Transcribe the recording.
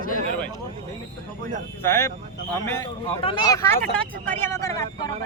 સાહેબ, અમે તમે હાથ ટચ કર્યા વગર વાત કરો.